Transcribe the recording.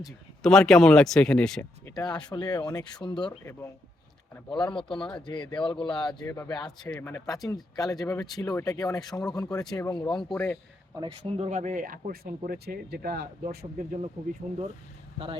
তোমার কেমন লাগছে এখানে এসে? এটা আসলে অনেক সুন্দর এবং মানে বলার মতো না যে দেওয়ালগুলা যেভাবে আছে, মানে প্রাচীনকালে যেভাবে ছিল এটাকে অনেক সংরক্ষণ করেছে এবং রং করে অনেক সুন্দরভাবে আকর্ষণ করেছে, যেটা দর্শকদের জন্য খুবই সুন্দর। তারা।